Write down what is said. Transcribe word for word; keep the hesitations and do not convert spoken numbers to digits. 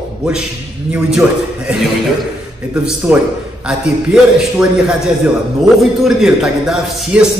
Больше не уйдет. Не уйдет? Это в истории. А теперь что они хотят сделать? Новый турнир, тогда все.